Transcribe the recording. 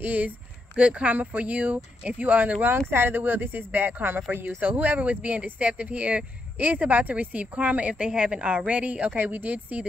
Is good karma for you. If you are on the wrong side of the wheel, this is bad karma for you. So whoever was being deceptive here is about to receive karma if they haven't already. Okay, we did see the